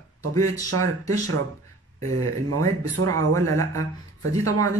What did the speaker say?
طبيعة الشعر بتشرب المواد بسرعة ولا لأ. فدي طبعا.